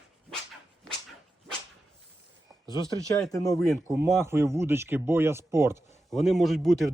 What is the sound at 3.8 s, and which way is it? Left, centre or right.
Speech, centre.